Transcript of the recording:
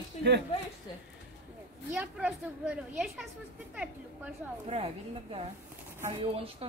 Ты не ругаешься? Нет, я просто говорю, я сейчас воспитателю пожалуюсь. Правильно, да. А и он что?